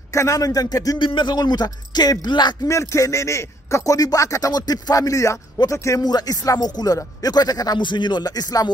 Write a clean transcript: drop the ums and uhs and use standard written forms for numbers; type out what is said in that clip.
Ka naa naŋ jaŋ ka dindiŋ meseŋolu muta, ka i blackmail, ka i nene, ka kodi baa kataŋo tip family yaa, woto ka i muura Islamoo kuuloo la. I ko ite ka taa musu ɲinoo la, Islamoo.